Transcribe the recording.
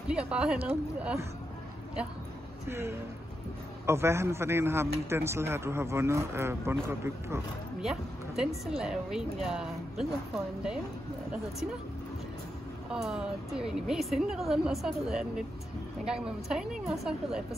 Bliver bare hernede. Og, ja, det. Og hvad er han for en ham, Denzel her, du har vundet Bundgaard Byg på? Ja, Denzel er jo en, jeg rider på en dame, der hedder Tina. Og det er jo egentlig mest hende, der rider den, og så rider jeg den lidt en gang med træning, og så rider jeg på.